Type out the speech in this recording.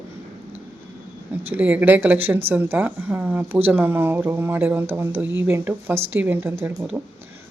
Actually Hegde collections ಅಂತ ಪೂಜಾ ma'am ಅವರು ಮಾಡಿರುವಂಥ ಒಂದು event, first event ಅಂತ ಹೇಳ್ಬೋದು.